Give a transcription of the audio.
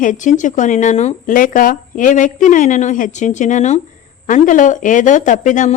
హెచ్చించుకొనినను లేక ఏ వ్యక్తినైనను హెచ్చించినను అందులో ఏదో తప్పిదము.